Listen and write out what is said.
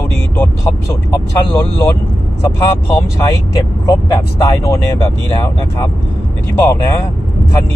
LD ตัวท็อปสุด ออปชั่นล้นๆ สภาพพร้อมใช้เก็บครบแบบสไตล์ no name แบบนี้แล้วนะครับ อย่างที่บอกนะ คันนี้